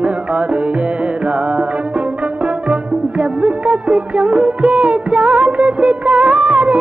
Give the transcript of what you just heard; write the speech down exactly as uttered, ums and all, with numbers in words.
और ये रात। जब तक चमके चांद सितारे।